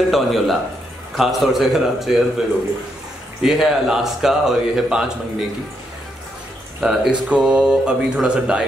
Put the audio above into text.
Sit on your lap, खास तौर से अगर आप चेयर पे लोगे। ये है अलास्का और ये है 5 महीने की। इसको अभी थोड़ा सा डाइट।